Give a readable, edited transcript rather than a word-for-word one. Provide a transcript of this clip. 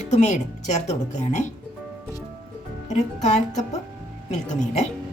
Milk made ചേർത്ത് കൊടുക്കുകയാണ്. ഒരു 1/4 cup milk made.